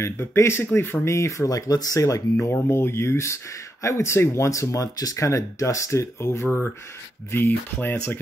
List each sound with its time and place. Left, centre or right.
0.0 s speech: left
2.7 s speech: left
6.4 s speech: left